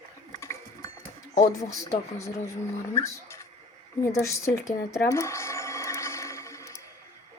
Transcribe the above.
О, два стака зразу, нормас. Мені навіть стільки не треба.